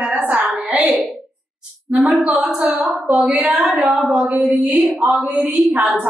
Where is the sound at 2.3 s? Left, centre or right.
Centre.